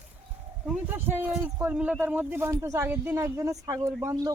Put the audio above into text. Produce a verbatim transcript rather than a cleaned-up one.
তুমি তো সেই ওই কলমিলতার মধ্যে বাঁধতেছো, আগের দিন একজনের ছাগল বাঁধলো।